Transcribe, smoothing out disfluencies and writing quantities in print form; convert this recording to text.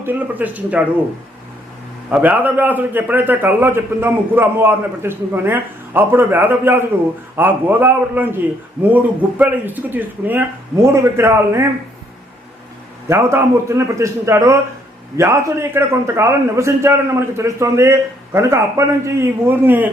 ప్రతిష్ఠించాడు. ఆ వేదవ్యాసుడికి ఎప్పుడైతే కల్లో చెప్పిందో ముగ్గురు అమ్మవారిని ప్రతిష్ఠించుకొని, అప్పుడు వేదవ్యాసుడు ఆ గోదావరిలోంచి 3 గుప్పెల ఇసుక తీసుకుని 3 విగ్రహాలని దేవతామూర్తుల్ని ప్రతిష్ఠించాడు. వ్యాసుడు ఇక్కడ కొంతకాలం నివసించాడని మనకు తెలుస్తోంది. కనుక అప్పటి నుంచి ఈ ఊరిని